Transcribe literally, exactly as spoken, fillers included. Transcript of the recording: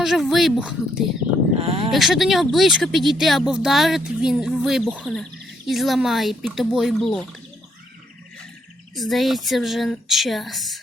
Може вибухнути. А, Якщо до нього близько підійти або вдарити, він вибухне і зламає під тобою блок. Здається, вже час.